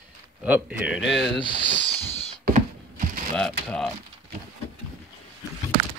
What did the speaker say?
Oh, here it is. Laptop.